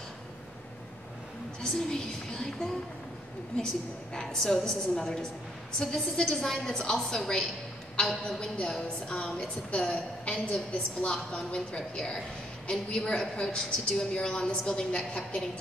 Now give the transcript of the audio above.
Doesn't it make you feel like that? It makes me feel like that. So this is another design. So this is a design that's also right out the windows. It's at the end of this block on Winthrop here. And we were approached to do a mural on this building that kept getting